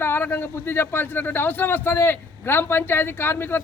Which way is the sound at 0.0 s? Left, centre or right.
Left.